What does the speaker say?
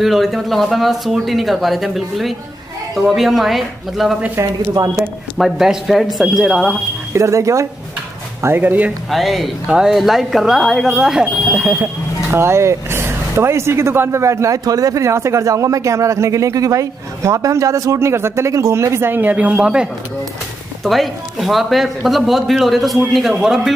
भीड़ हो रही थी, मतलब वहाँ पर हम शूट ही नहीं कर पा रहे थे हम बिल्कुल भी। तो अभी हम आए मतलब अपने फ्रेंड की दुकान पे, my best friend Sanjay Rana. इधर देखिए भाई, हाय करिए, हाय हाय, लाइक कर रहा है, हाय कर रहा है, हाय। तो भाई इसी की दुकान पे बैठना है थोड़ी देर, फिर यहाँ से घर जाऊँगा मैं कैमरा रखने के लिए, क्योंकि भाई वहाँ पे हम ज़्यादा शूट नहीं कर सकते, लेकिन घूमने भी जाएंगे अभी हम वहाँ पे। तो भाई वहाँ पे मतलब बहुत भीड़ हो रही है तो शूट नहीं कर और।